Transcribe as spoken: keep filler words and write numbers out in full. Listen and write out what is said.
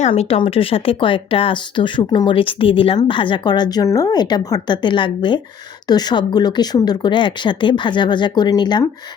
আমি টমেটোর সাথে কয়েকটা আস্ত শুকনো মরিচ দিয়ে দিলাম ভাজা করার জন্য, এটা ভর্তাতে লাগবে। তো সবগুলোকে সুন্দর করে একসাথে ভাজা ভাজা করে নিলাম।